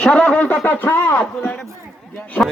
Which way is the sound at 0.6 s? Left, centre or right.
Left.